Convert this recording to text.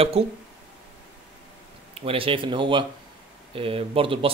عجبكم، وأنا شايف ان هو برضو.